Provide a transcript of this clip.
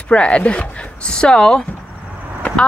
Spread. So